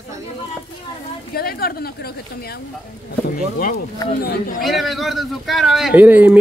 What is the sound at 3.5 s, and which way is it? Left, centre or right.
Speech, left.